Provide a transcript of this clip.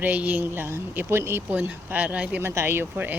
Praying lang, ipon-ipon para hindi man tayo forever.